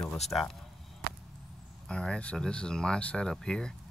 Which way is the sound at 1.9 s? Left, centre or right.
Centre.